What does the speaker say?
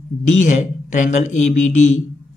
D है, triangle ABD।